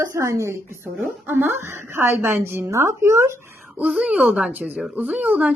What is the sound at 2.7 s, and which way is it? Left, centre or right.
Speech, right.